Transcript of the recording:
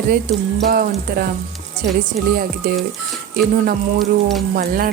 ತುಂಬ ಒಂಥರ ಚಳಿ ಚಳಿ ಆಗಿದೆ. ಏನು ನಮ್ಮೂರು ಮಲೆನಾಡು.